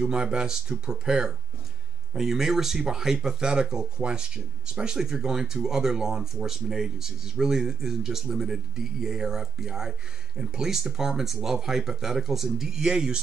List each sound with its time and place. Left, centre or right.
0.0 s speech: centre